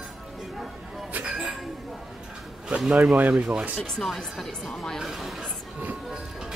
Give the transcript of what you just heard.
But no Miami Vice. It's nice, but it's not a Miami Vice.